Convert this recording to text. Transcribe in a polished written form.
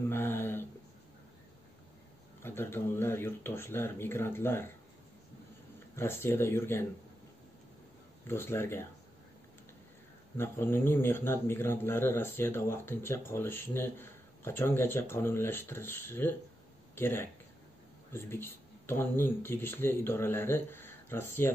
Qadrdonlar, yurtdoshlar, migrantlar, Rossiyada yurgan do'stlarga. Noqonuniy mehnat migrantlari Rossiyada vaqtincha qolishini qachongacha qonuniylashtirishi kerak? O'zbekistonning tegishli idoralari Rossiya.